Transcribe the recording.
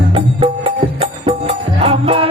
Ama.